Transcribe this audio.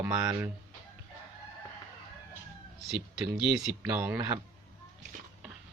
ประมาณ 10 ถึง 20 หนองนะครับ